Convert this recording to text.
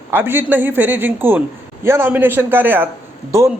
अभिजितनं ही फेरी जिंकून या नॉमिनेशन कार्यात 2.